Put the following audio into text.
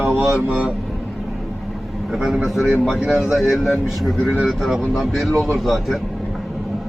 Var mı? Efendime söyleyeyim, makinenize ellenmiş mi birileri tarafından belli olur zaten.